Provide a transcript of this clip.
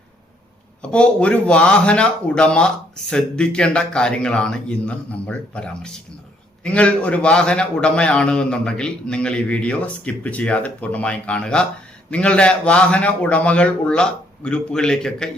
അപ്പോൾ ഒരു വാഹന ഉടമ ശ്രദ്ധിക്കേണ്ട കാര്യങ്ങളാണ് ഇന്ന് നമ്മൾ പരാമർശിക്കുന്നത്. നിങ്ങൾ ഒരു വാഹന ഉടമയാണ് എന്നുണ്ടെങ്കിൽ നിങ്ങൾ ഈ വീഡിയോ സ്കിപ്പ് ചെയ്യാതെ പൂർണ്ണമായും കാണുക. നിങ്ങളുടെ വാഹന ഉടമകൾ ഉള്ള ഗ്രൂപ്പുകളിലേക്കൊക്കെ.